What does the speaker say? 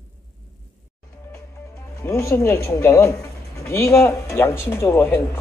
윤석열 총장은 네가 양심적으로 한.